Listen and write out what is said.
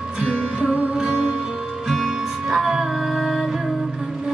ちゃんと伝わるかな。